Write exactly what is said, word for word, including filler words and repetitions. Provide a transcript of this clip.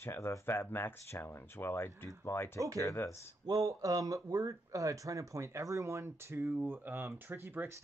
the FabMax challenge while I do while I take care of Okay. this. Well, um, we're uh, trying to point everyone to um, tricky bricks.